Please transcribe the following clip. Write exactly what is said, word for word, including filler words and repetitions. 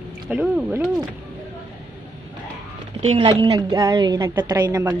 Hello, hello. Ito yung laging nag, uh, nagtatry na mag